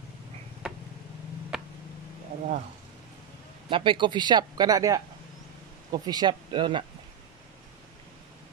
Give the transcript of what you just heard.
Ara. Napay coffee shop kana diha. Coffee shop daw na.